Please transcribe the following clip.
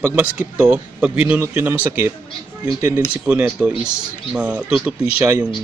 Pag masikip to, pag binunot nyo na masakip, yung tendency po nito is matutupi siya yung